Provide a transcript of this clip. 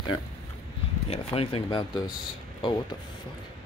There. Yeah, the funny thing about this... Oh, what the fuck?